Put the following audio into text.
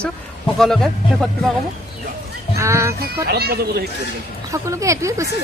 সকলোকে শেষত কিবা ক'ব? শেষত সকলোকে এইটোৱে কৈছোঁ।